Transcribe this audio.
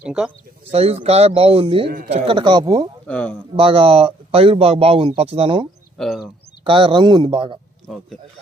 ఇంకా సైజు కాయ బాగుంది, చిక్కటి కాపు, బాగా పైరు బాగా బాగుంది, పచ్చదనం, కాయ రంగు ఉంది బాగా. ఓకే.